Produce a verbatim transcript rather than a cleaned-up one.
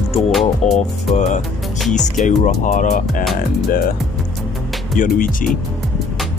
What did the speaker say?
Door of uh, Kisuke Urahara and uh, Yoruichi.